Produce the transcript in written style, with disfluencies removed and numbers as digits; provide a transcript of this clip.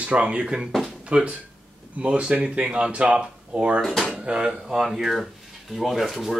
Strong. You can put most anything on top or on here. You won't have to worry.